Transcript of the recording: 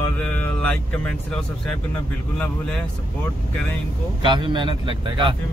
और like comment और subscribe करना बिल्कुल ना भूलें, सपोर्ट करें इनको। काफी मेहनत लगता है, काफी।